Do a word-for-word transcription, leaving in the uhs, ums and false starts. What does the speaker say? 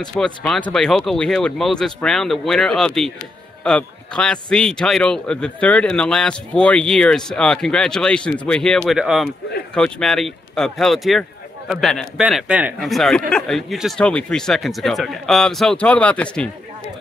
Sports, sponsored by Hoka. We're here with Moses Brown, the winner of the uh, Class C title, the third in the last four years. Uh, congratulations. We're here with um, Coach Matty uh, Pelletier. Uh, Bennett. Bennett, Bennett. I'm sorry. uh, you just told me three seconds ago. It's okay. Uh, so talk about this team.